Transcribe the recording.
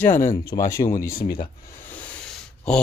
않은 좀 아쉬움은 있습니다.